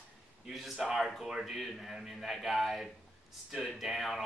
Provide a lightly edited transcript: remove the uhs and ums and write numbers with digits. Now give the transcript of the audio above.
He was just a hardcore dude, man. I mean, that guy stood down.